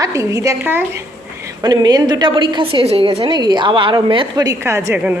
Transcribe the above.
TV দেখায়, মানে main দুটা পরীক্ষা শেষ হয়ে গেছে নাকি? আবার আরও ম্যাথ পরীক্ষা আছে এখন।